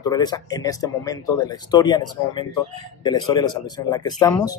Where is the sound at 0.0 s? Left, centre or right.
Centre.